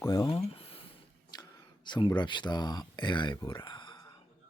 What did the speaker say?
고요. 성불합시다. 에아이보라.